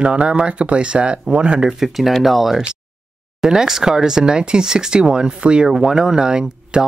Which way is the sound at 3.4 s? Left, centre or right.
Centre.